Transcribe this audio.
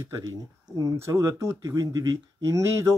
Cittadini. Un saluto a tutti, quindi vi invito.